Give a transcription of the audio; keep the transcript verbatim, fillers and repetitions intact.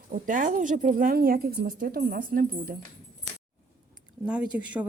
Отелло вже проблем ніяких з маститом у нас не буде. Навіть якщо ви